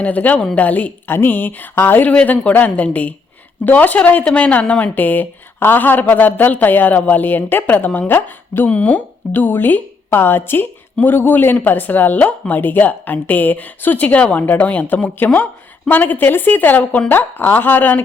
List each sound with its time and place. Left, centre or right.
0.0 s a woman's voice: left